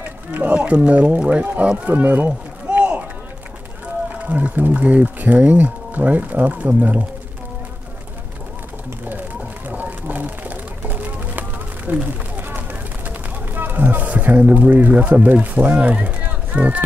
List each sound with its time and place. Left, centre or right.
0.3 s speech: right
4.1 s speech: right
9.7 s a sound: right
15.4 s speech: right